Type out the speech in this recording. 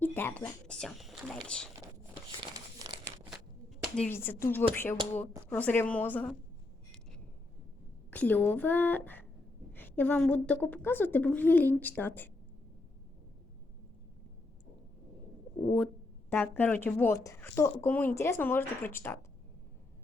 І тепле. Все, далі. Дивіться, тут вообще було розрив мозга. Кльове. Я вам буду тако показувати, бо мені лінь читати. Вот так, короче, вот. Кому интересно, можете прочитати.